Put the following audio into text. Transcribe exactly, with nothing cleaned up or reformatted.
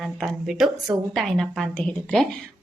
ಅಂತ ಅಂದ್ಬಿಟ್ಟು. ಸೊ ಊಟ ಏನಪ್ಪ ಅಂತ ಹೇಳಿದ್ರೆ.